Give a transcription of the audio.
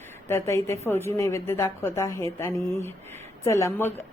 तर आता इथे फौजी नैवेद्य दाखवत आहेत आणि चला मग.